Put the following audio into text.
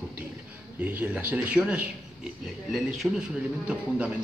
Las elecciones, la elección es un elemento fundamental.